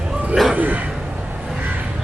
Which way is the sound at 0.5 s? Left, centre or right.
Right.